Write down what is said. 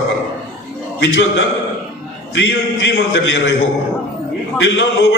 Which was done 3 months earlier, I hope. Till now, nobody.